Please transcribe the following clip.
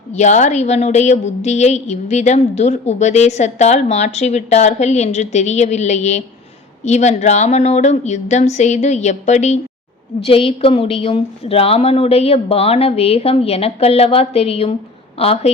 யார் இவனுடைய புத்தியை இவ்விதம் துர் உபதேசத்தால் மாற்றிவிட்டார்கள் என்று தெரியவில்லையே. இவன் இராமனோடும் யுத்தம் செய்து எப்படி ஜெயிக்க முடியும்? இராமனுடைய பாண வேகம் எனக்கல்லவா தெரியும்.